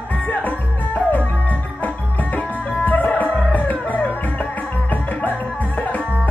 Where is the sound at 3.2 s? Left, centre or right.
Right.